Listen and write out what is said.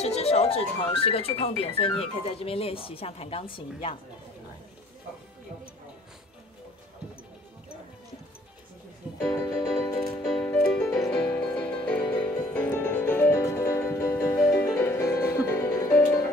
10只手指头，10个触控点，所以你也可以在这边练习，像弹钢琴一样。